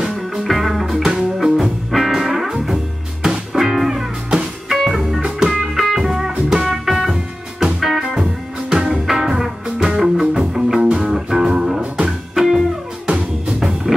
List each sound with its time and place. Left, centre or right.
0.4 s music: centre
12.4 s music: centre
13.0 s music: right